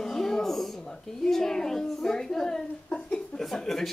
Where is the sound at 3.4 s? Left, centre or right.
Centre.